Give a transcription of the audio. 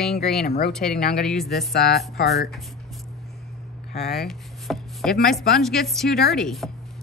Green, green. I'm rotating. Now I'm going to use this part. Okay. If my sponge gets too dirty,